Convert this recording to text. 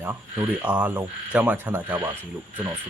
မျိုးတွေအားလုံးကျန်းမာချမ်းသာကြပါစေလို့ကျွန်တော်ဆု